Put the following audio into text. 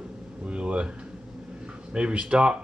We'll maybe stop